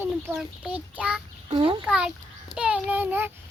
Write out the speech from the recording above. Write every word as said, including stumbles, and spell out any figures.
പൊട്ടിച്ച കട്ടേനെ.